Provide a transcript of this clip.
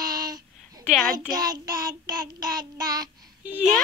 Dad, Dad. Yeah.